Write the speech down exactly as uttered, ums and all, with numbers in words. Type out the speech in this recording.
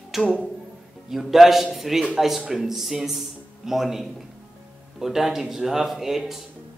Two, you dash three ice creams since morning. Alternatives, we have eight.